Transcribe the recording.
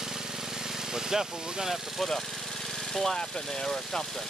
But definitely we're going to have to put a flap in there or something.